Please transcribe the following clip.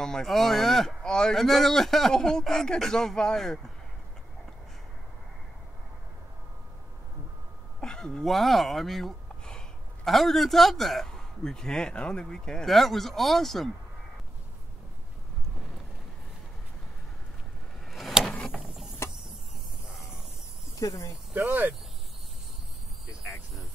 On my phone. Oh, yeah. Oh, And then it the whole thing catches on fire. Wow. I mean, how are we going to top that? We can't. I don't think we can. That was awesome. You kidding me? Done. Just accident.